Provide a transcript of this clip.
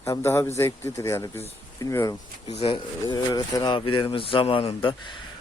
Hem daha bir zevklidir yani, biz bilmiyorum, bize öğreten abilerimiz zamanında.